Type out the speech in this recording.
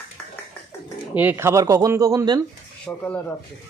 এ খাবার কখন কখন দেন? সকালে, রাত্রে।